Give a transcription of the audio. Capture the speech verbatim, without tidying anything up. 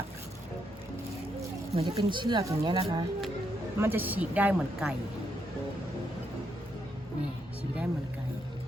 เหมือนจะเป็นเชือกอย่างเงี้ยนะคะ มันจะฉีกได้เหมือนไก่ นี่ฉีกได้เหมือนไก่